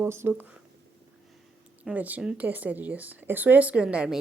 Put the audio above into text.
Voltluk. Evet, şimdi test edeceğiz. SOS göndermeyi.